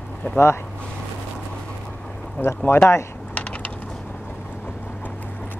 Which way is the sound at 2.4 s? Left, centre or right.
Left.